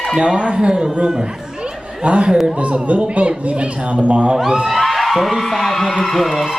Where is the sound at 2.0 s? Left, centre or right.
Right.